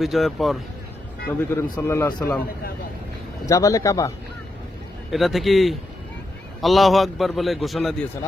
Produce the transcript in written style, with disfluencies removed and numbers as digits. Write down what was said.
বিজয়ের পর নবী করিম সাল্লাল্লাহু আলাইহি সাল্লাম জাবালে কাবা এটা থেকেই আল্লাহু আকবার বলে ঘোষণা দিয়েছেন।